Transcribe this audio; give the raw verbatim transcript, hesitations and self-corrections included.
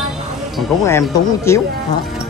Mình cúng em Tú chiếu. Đó.